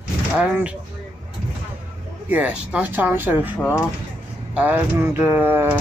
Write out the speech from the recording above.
And yes, nice time so far. And.